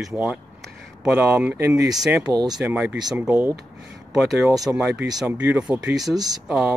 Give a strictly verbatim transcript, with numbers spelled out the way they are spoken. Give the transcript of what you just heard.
Want. But um, in these samples, there might be some gold, but there also might be some beautiful pieces. Um,